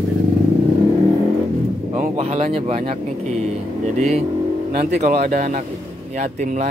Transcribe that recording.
Kamu pahalanya banyak nih Ki. Jadi nanti kalau ada anak yatim.